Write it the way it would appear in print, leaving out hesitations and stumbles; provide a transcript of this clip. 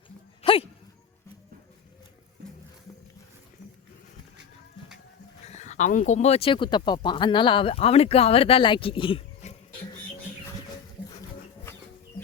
High, அவன் கொம்ப வச்சே குத்த பார்ப்பான். அதனால அவனுக்கு அவர் தான் லாக்கி.